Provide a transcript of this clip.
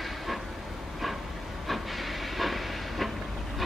(no speech)